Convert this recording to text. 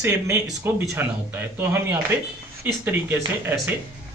Shape में इसको बिछाना होता है। तो हम यहाँ पे इस तरीके से ऐसे।